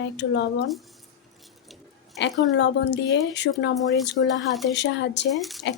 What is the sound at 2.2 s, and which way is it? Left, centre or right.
Speech, left.